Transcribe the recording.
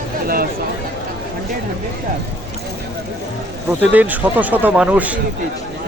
প্রতিদিন শত শত মানুষ।